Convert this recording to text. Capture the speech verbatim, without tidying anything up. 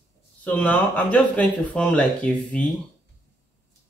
So now I'm just going to form like a V.